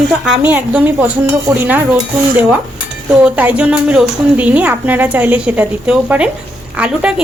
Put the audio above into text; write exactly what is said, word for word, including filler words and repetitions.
কিন্তু আমি একদমই পছন্দ করি না রসুন দেওয়া, তো তাই জন্য আমি রসুন দিইনি। আপনারা চাইলে সেটা দিতেও পারেন। আলুটা।